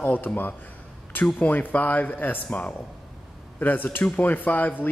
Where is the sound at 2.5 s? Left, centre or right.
Left.